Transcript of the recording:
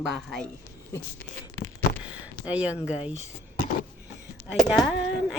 Bahay. Ayan, guys. Ayan.